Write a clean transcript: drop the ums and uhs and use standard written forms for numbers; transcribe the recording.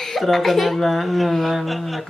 Trata la.